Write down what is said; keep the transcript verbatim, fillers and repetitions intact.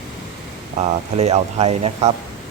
อ่าทะเลอ่าวไทยนะครับ